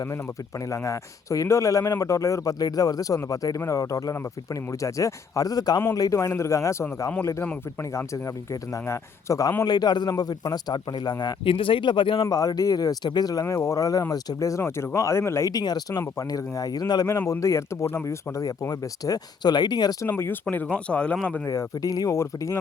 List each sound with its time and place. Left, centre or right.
0.7 s a man's voice: left
8.9 s a man's voice: left
9.6 s speech: left
12.2 s a man's voice: left
15.5 s speech: left
16.0 s speech: left
17.1 s a man's voice: left
18.7 s speech: left
20.1 s speech: left
21.8 s speech: left